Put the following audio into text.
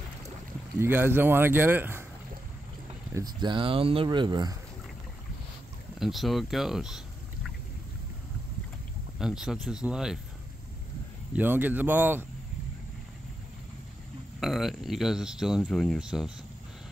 You guys don't want to get it? It's down the river. And so it goes. And such is life. You don't get the ball? All right, you guys are still enjoying yourselves.